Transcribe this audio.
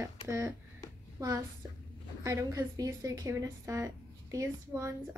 The last item, because these three came in a set. These ones